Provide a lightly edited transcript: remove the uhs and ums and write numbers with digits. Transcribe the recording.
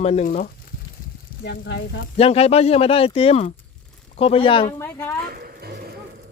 มาหนึ่งเนาะ ยังใครครับ ยังใครบ้างที่ยังไม่ได้ไอติมครบไปยัง ไหมครับ